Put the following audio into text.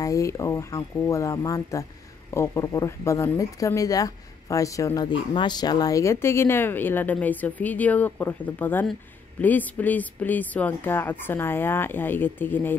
Oo waxaan kuu wadaa maanta oo qurqurux badan mid ka mid ah faashionadii, maasha Allah. Iga tegina, ila dhameyso videoga quruxda badan, please, please, please, waan kaa codsanayaa, ha iga tegina.